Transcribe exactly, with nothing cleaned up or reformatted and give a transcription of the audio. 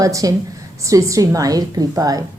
আছেন শ্রী শ্রী মায়ের কৃপায়।